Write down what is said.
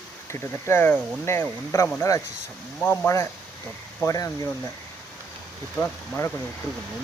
கிட்டத்தட்ட 1.5 மணி நேரம் ஆச்சு. செம்ம மழை, தொப்பக்கடையாக நனைஞ்சின்னு வந்தேன். இப்போ தான் மழை கொஞ்சம் விட்டுருக்கு.